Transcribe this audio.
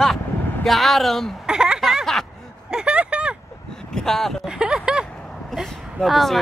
Got him. Got him. No, but